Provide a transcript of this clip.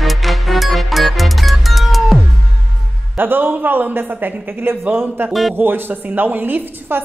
Tá todo mundo falando dessa técnica que levanta o rosto, assim, dá um lift facial.